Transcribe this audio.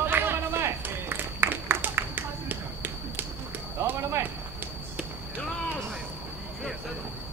どうもどうも。